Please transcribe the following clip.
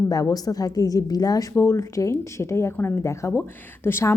ব্যবস্থা থাকে, এই যে বিলাসবহুল ট্রেন, সেটাই এখন আমি দেখাবো। তো।